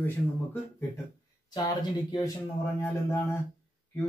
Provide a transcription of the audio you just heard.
Equation നമുക്ക് കിട്ടും. ചാർജിന്റെ ഇക്വേഷൻ എന്ന് പറഞ്ഞാൽ എന്താണ്? ക്യൂ.